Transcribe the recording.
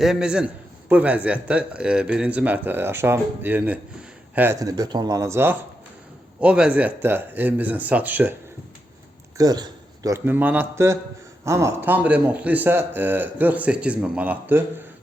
Evimizin bu vəziyyətdə birinci mərtəbə aşağı yerini, həyətini betonlanacaq. O vəziyyətdə evimizin satışı 44 min manatdır. Amma tam remontlu isə 48 min manatdır.